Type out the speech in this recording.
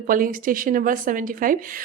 Polling station number 75.